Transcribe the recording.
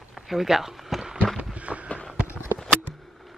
Here we go.